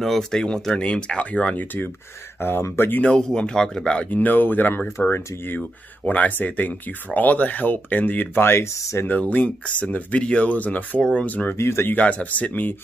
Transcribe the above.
Know if they want their names out here on YouTube, but you know who I'm talking about. You know that I'm referring to you when I say thank you for all the help and the advice and the links and the videos and the forums and reviews that you guys have sent me.